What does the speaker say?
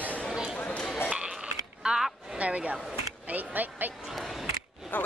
Ah, there we go. Wait, wait, wait. Oh.